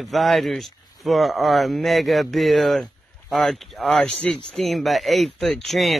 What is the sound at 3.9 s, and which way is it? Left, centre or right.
Speech, centre.